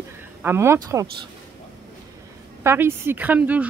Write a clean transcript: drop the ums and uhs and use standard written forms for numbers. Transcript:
À moins 30. Par ici, crème de